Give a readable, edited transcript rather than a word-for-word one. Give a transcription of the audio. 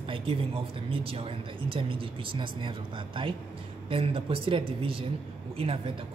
By giving off the medial and the intermediate cutaneous nerves of the thigh. Then the posterior division will innervate the